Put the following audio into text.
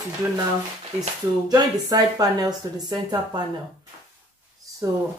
To do now is to join the side panels to the center panel. So.